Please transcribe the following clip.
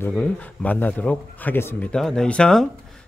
만나도록 하겠습니다. 네, 이상.